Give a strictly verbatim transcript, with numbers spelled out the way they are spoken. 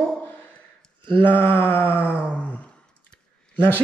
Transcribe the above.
La, la